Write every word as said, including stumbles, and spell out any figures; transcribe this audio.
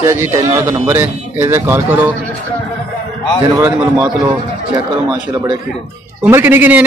जी Telenor का number है, ਇਹਦੇ कॉल करो, जानवरों की मालूमात लो, चेक करो। माशाल्लाह बड़े खीरे। उम्र कितनी कितनी?